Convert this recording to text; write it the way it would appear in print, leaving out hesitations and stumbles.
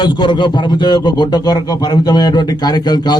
కొరకు పరిమితమైన, ఒక గుంట కొరకు పరిమితమైనటువంటి కార్యక్రమం కాదు.